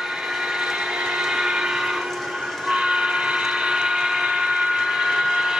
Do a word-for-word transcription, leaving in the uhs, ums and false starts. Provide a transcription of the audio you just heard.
(no speech)